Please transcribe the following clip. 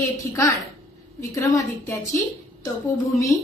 हे ठिकाण विक्रमादित्याची तपोभूमी.